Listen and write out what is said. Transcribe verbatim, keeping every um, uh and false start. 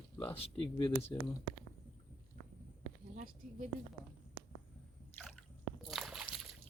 Plastic বেঁধেছে আমার। Plastic বেঁধে।